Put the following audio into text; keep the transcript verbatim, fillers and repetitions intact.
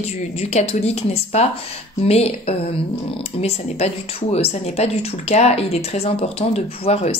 Du, du catholique, n'est-ce pas? Mais, euh, mais ça n'est pas du tout, ça n'est pas du tout le cas et il est très important de pouvoir